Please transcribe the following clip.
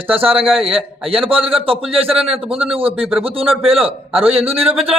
ఇష్టాసారంగా అయ్యన్న పాత్రుడు గారు తప్పులు చేశారని ఇంతకుముందు నువ్వు మీ ప్రభుత్వం ఉన్నాడు పేలో ఆ రోజు ఎందుకు నిరూపించలేదు?